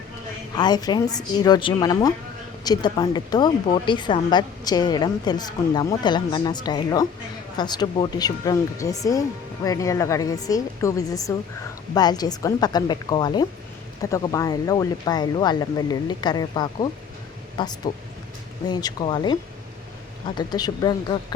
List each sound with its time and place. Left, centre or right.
0.5 s speech: centre